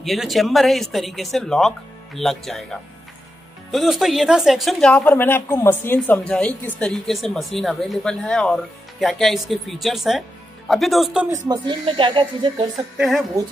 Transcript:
ये जो चैम्बर है इस तरीके से लॉक लग जाएगा। तो दोस्तों ये था सेक्शन जहां पर मैंने आपको मशीन समझाई किस तरीके से मशीन अवेलेबल है और क्या क्या इसके फीचर्स हैं। अभी दोस्तों हम इस मशीन में क्या क्या चीज़ें कर सकते हैं वो।